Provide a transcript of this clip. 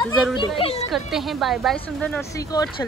ज़रूर देखें। करते हैं बाय बाय सुंदर नर्सरी को और चलते।